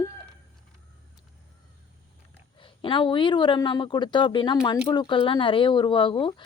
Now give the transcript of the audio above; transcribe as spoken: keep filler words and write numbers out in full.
ஏன்னா உயிர் உரம் நம்ம கொடுத்தோம் அப்படின்னா மண்புழுக்கள்லாம் நிறைய உருவாகும்.